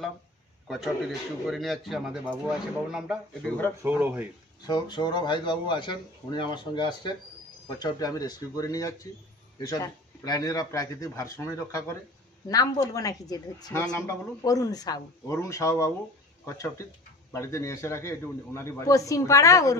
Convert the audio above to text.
কচ্ছপটি rescue করে নিয়ে যাচ্ছি। আমাদের বাবু আছে, বাবুর নামটা একটু সৌরভ ভাই। সৌরভ ভাই বাবু আছেন, উনি আমার সঙ্গে আসছেন। কচ্ছপটি আমি রেস্কিউ করে নিয়ে যাচ্ছি। এসব প্রাণীরা প্রাকৃতিক ভারসাম্য রক্ষা করে। নাম বলবো নাকি যে ধরছি? হ্যাঁ, নামটা বলুন। অরুণ সাউ। অরুণ সাহু বাবু কচ্ছপটি বাড়িতে নিয়ে এসে রাখে। এটি ওনারই বাড়ি, পশ্চিমপাড়া। অরুণ।